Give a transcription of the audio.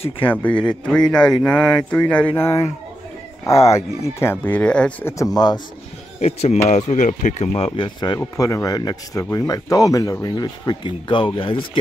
You can't beat it. $3.99, $3.99. Ah, you can't beat it. It's a must. It's a must. We're gonna pick him up. Yes, right. We'll put him right next to the ring. Might throw him in the ring. Let's freaking go, guys. Let's get.